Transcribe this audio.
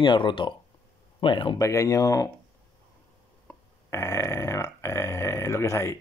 Roto. Bueno, un pequeño, lo que es ahí.